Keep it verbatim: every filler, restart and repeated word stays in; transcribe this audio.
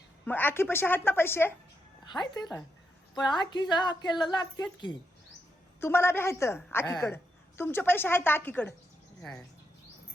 मग आखी पैसे आहेत ना पैसे? हाय ते ना, पण आखी आखेला लागतेत की. तुम्हाला बी आहेत आखीकड? तुमचे पैसे आहेत आखीकड? हा.